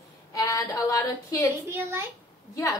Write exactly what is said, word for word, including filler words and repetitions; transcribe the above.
And a lot of kids... Baby Alive? Yeah.